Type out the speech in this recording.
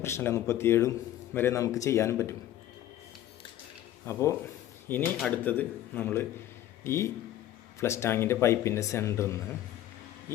പ്രശ്നമില്ല, 37 വരെ നമുക്ക് ചെയ്യാനും പറ്റും. അപ്പോൾ ഇനി അടുത്തത് നമ്മൾ ഈ ഫ്ലഷ് ടാങ്കിന്റെ പൈപ്പിന്റെ സെൻറ്ററിൽ നിന്ന് ഈ